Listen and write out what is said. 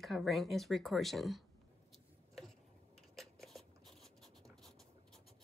Covering is recursion.